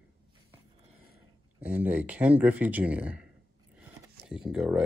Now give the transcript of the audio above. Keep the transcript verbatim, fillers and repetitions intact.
And a Ken Griffey Junior He can go right.